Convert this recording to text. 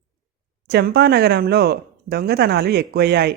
చంపానగరంలో దొంగతనాలు ఎక్కువయ్యాయి.